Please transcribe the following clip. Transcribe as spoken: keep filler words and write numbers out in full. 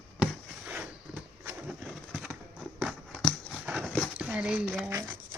अरे यार.